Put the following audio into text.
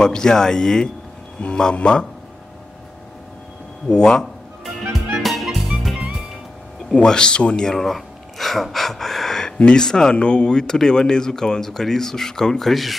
Wabyaye mama wa Sonia Rolland. Ni isano uhita ureba neza ukabanza ukarishishoza.